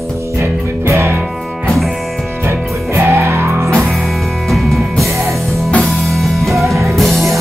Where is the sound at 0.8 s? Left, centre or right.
Right.